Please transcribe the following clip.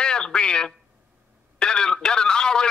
Has been that is already.